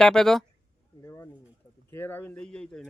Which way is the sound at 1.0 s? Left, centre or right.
Centre.